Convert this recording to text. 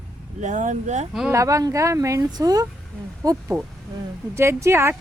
ಲವಂಗ. ಲವಂಗ, ಮೆಣಸು, ಉಪ್ಪು ಜಜ್ಜಿ.